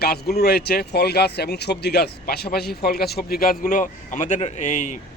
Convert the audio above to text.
গাছগুলো রয়েছে, ফল গাছ এবং সবজি গাছ, পাশাপাশি ফল গাছ সবজি গাছগুলো আমাদের এই।